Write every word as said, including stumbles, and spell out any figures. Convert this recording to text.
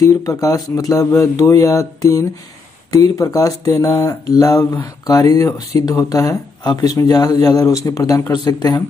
तीव्र प्रकाश मतलब दो या तीन तीव्र प्रकाश देना लाभकारी सिद्ध होता है। आप इसमें ज़्यादा से ज़्यादा रोशनी प्रदान कर सकते हैं।